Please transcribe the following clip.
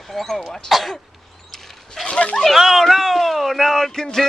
Whoa, watch that. Oh no! Now it continues.